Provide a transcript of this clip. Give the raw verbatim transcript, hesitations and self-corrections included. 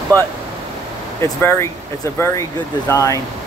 But it's very, it's a very good design.